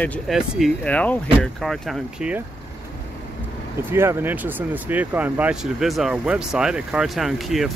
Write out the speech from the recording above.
Edge SEL here at Cartown Kia. If you have an interest in this vehicle, I invite you to visit our website at cartownkia.